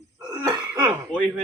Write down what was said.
ওই।